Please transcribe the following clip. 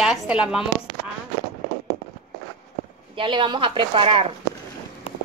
Ya le vamos a preparar.